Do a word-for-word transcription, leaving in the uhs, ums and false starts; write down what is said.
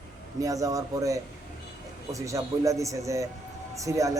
নিয়ে যাওয়ার পরে ওসি সাহেব বইলা দিছে যে সিরিয়ালে।